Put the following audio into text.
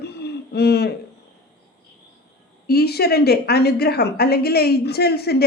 ഈശ്വരന്റെ അനുഗ്രഹം അല്ലെങ്കിൽ ഏഞ്ചൽസിന്റെ